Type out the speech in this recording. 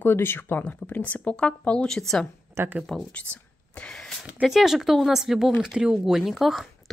Идущих планов по принципу «как получится, так и получится». Для тех же, кто у нас в любовных треугольниках,